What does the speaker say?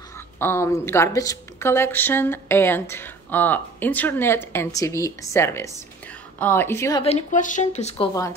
garbage collection, and internet and TV service. If you have any question, please call 1.